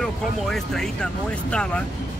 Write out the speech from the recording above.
Pero como Estrellita no estaba,